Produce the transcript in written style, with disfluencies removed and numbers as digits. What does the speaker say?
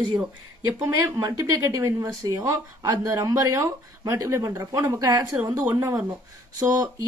0. எப்பவுமே மல்டிப்ளிகேட்டிவ் இன்வர்ஸையும் அந்த நம்பரையும் மல்டிப்ளை பண்றப்போ நமக்கு ஆன்சர் வந்து ஒன்னா வரணும். ஸோ.